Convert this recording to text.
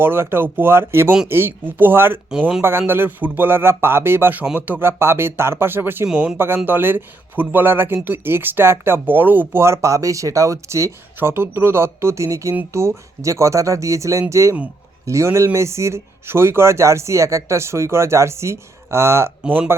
বড় একটা উপহার এবং এই উপহার মোহনবাগান দলের ফুটবলাররা পাবে বা সমর্থকরা পাবে। তার পাশাপাশি মোহনবাগান দলের ফুটবলাররা কিন্তু এক্সট্রা একটা বড় উপহার পাবে, সেটা হচ্ছে শতদ্রু দত্ত তিনি কিন্তু যে কথাটা দিয়েছিলেন যে লিওনেল মেসির সই করা জার্সি, এক একটা সই করা জার্সি মোহনবাগান।